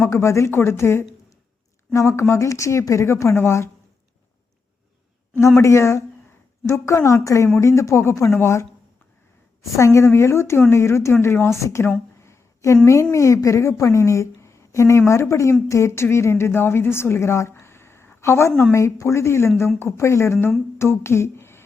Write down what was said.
நமக்கு பதில் கொடுத்து நமக்கு மகிழ்ச்சியை பெருக பண்ணுவார். நம்முடைய துக்க நாட்களை முடிந்து போக பண்ணுவார். சங்கீதம் 71:21 வாசிக்கிறோம். என் மேன்மையை பெருக பண்ணினீர், என்னை மறுபடியும் தேற்றுவீர் என்று தாவீது சொல்கிறார். அவர் நம்மை புழுதியிலிருந்தும் குப்பையிலிருந்தும் தூக்கி